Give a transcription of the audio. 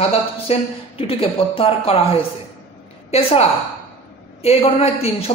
সাদাত হোসেন টিটুকে প্রত্যাহার করা হয়েছে। এছাড়া এই ঘটনায় 3।